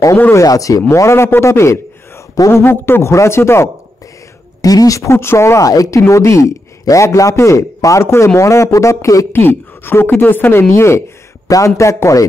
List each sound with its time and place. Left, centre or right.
0.3 s speech: left
2.6 s speech: left
4.6 s speech: left
9.3 s a woman's voice: left